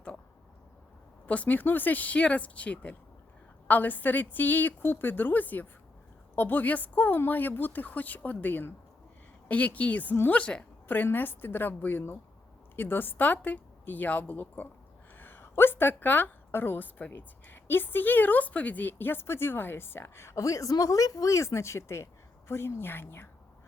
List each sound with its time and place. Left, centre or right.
1.3 s a woman's voice: left
10.8 s a woman's voice: left